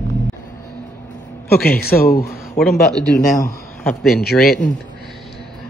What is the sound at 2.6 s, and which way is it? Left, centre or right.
Speech, centre.